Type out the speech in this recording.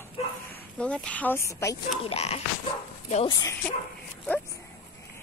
Look at how spiky that those. Oops.